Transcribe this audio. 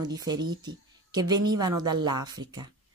Di feriti che venivano dall'Africa.